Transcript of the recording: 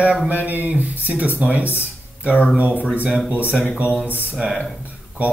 Have many syntax noise. There are no, for example, semicolons and